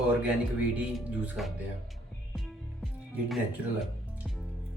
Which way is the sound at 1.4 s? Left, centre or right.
Centre.